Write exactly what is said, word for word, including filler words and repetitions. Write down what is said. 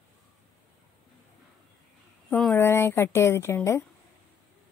ഇപ്പോൾ മുഴുവനായി കട്ട് ചെയ്തിട്ടുണ്ട്.